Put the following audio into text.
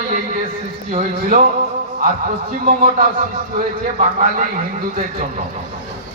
এই দেশ সৃষ্টি হয়েছিল, আর পশ্চিমবঙ্গটাও সৃষ্টি হয়েছে বাঙালি হিন্দুদের জন্য।